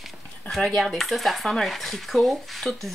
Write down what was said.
Regardez ça, ça ressemble à un tricot tout.